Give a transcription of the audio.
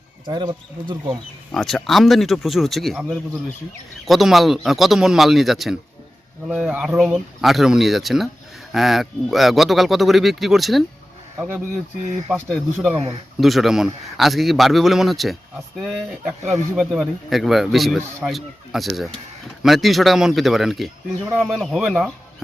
চাহিদা প্রচুর কম। আচ্ছা, আমদানি তো প্রচুর হচ্ছে কি? আমদানি প্রচুর বেশি। কত মন মাল নিয়ে যাচ্ছেন? এখানে 18 মন। 18 মন নিয়ে যাচ্ছেন না? হ্যাঁ, গতকাল কত করে বিক্রি করছিলেন? কালকে বিক্রি হচ্ছি 5 টাকা, 200 টাকা মন। 200 টাকা মন। আজকে কি বাড়বে বলে মনে হচ্ছে? আজকে 1 টাকা বেশি পেতে পারি। একবার বেশি 40, 60। আচ্ছা, মানে 300 টাকা মন পেতে পারেন কি? 300 টাকা মন হবে না।